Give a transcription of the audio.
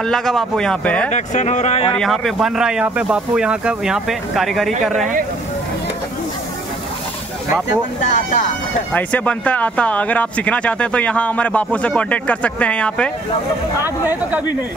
अल्लाह का बापू यहाँ पे है, प्रोडक्शन हो रहा है और यहाँ पे बन रहा है। यहाँ पे बापू यहाँ पे कारीगरी कर रहे हैं। बापू ऐसे बनता आता। अगर आप सीखना चाहते हैं तो यहाँ हमारे बापू से कांटेक्ट कर सकते हैं। यहाँ पे आज नहीं तो कभी नहीं।